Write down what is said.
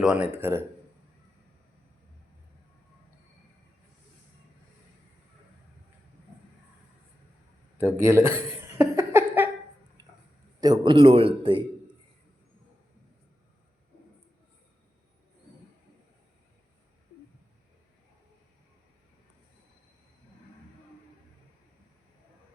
पैलवान आहेत खरं. तर गेलं, ते लोळतंय.